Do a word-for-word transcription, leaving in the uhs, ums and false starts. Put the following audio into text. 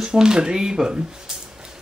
Just wondered even.